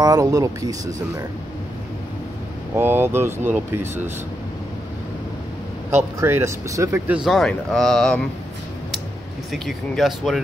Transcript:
Lot of little pieces in there. All those little pieces help create a specific design. You think you can guess what it